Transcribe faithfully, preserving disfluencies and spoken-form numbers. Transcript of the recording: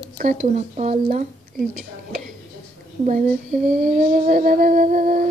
Toccato una palla del genere. Vai, vai, vai, vai, vai, vai, vai, vai, vai.